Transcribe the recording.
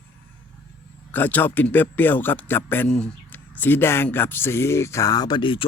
ก็ชอบกินเปรี้ยวๆครับจะเป็นสีแดงกับสีขาวพอดี